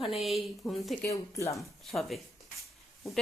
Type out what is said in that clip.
ওখানে এই ঘুম থেকে উঠলাম সবে। উঠে।